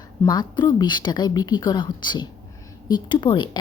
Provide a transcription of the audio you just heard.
মাত্র 20 টাকায় বিক্রি করা হচ্ছে। একটু পরে।